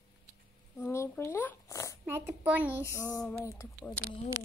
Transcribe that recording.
Ini pula? Metaponis. Oh, metaponis.